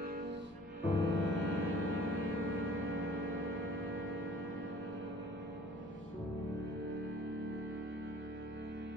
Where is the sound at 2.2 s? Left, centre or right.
Right.